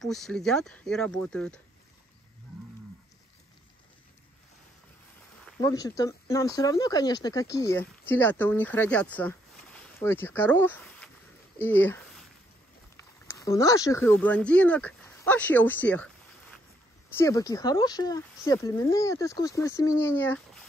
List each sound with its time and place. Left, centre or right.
0.0 s speech: centre
5.6 s speech: centre
11.5 s a sound: centre
12.9 s speech: centre